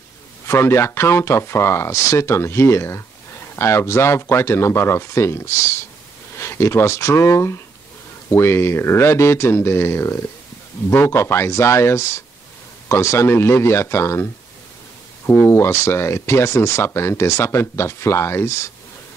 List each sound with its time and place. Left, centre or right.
0.5 s speech: left
15.2 s speech: left